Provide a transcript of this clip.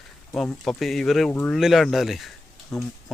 അപ്പം പപ്പി ഇവർ ഉള്ളിലാണ് ഉണ്ടാകല്.